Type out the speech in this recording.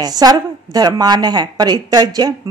सर्व धर्मानः परित्यज्य।